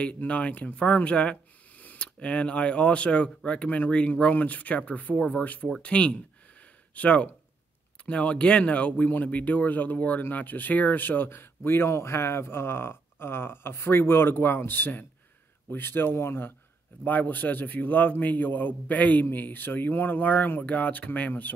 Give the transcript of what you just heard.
8 and 9 confirms that. And I also recommend reading Romans chapter 4, verse 14. So, now again, though, we want to be doers of the word and not just hearers, so we don't have a free will to go out and sin. We still want to, the Bible says, if you love me, you'll obey me. So you want to learn what God's commandments